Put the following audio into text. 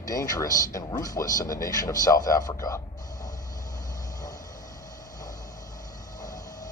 Dangerous and ruthless in the nation of South Africa.